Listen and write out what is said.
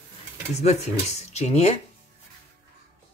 Izbacim iz činije.